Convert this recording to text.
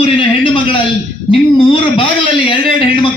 ಊರಿನ ಹೆಣ್ಣು ಮಗಳಲ್ಲಿ, ನಿಮ್ಮೂರ ಬಾಗಿಲಲ್ಲಿ ಎರಡೆರಡು ಹೆಣ್ಣು.